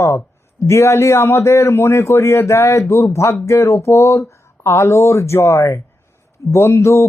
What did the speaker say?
দিওয়ালি আমাদের মনে করিয়ে দেয় দুর্ভাগ্যের ওপর আলোর জয়। বন্ধু।